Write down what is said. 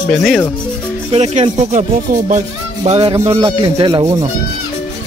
Venido. Pero es que al poco a poco va agarrando la clientela uno.